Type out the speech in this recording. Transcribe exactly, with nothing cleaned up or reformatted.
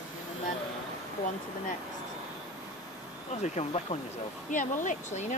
And then go on to the next. Also, you coming back on yourself. Yeah, well, literally, you know.